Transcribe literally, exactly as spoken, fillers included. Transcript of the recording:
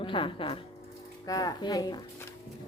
ค่ะค่ะ ก็ โอเค ให้ ค่ะ